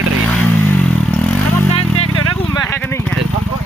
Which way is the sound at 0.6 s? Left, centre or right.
Centre.